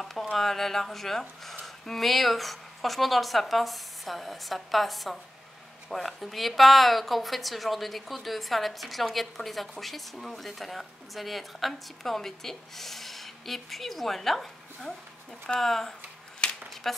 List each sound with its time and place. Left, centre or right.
0.0 s a woman's voice: centre
16.4 s a sound: centre
16.8 s a woman's voice: centre